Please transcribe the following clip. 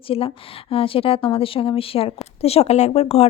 ছিলাম, সেটা তোমাদের সঙ্গে আমি শেয়ার করি। তো সকালে একবার ঘর।